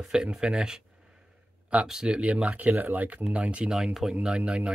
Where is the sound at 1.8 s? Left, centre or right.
Centre.